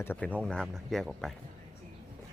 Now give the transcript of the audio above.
จะเป็นห้องน้ำนะแยกออกไป